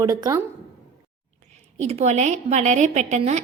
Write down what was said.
കൊടുക്കാം. ഇതുപോലെ വളരെ പെട്ടെന്ന്